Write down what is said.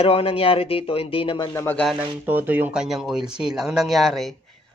Pero ang nangyari dito, hindi naman namaga ng todo yung kanyang oil seal. Ang nangyari,